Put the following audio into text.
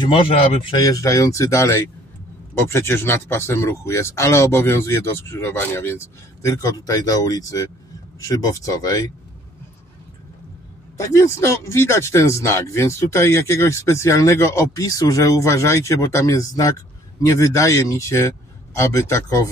Może aby przejeżdżający dalej, bo przecież nad pasem ruchu jest, ale obowiązuje do skrzyżowania, więc tylko tutaj do ulicy Szybowcowej. Tak więc no, widać ten znak, więc tutaj jakiegoś specjalnego opisu, że uważajcie, bo tam jest znak, nie wydaje mi się, aby